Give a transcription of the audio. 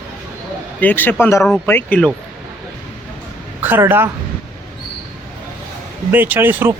115 रुपये किलो. खरडा 42 रुपये.